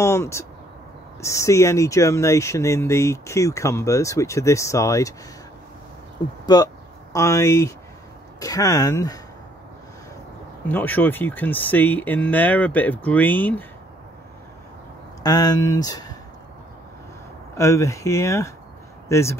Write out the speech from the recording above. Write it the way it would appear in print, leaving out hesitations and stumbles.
Can't see any germination in the cucumbers, which are this side, but I can, I'm not sure if you can see in there a bit of green, and over here there's a